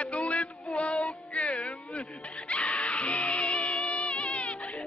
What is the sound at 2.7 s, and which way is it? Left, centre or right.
Music, left.